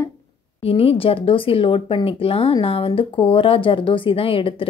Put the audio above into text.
இனி ஜர்தோசி லோட் பண்ணிக்கலாம். நான் வந்து கோரா ஜர்தோசி தான் எடுத்துருக்கேன்.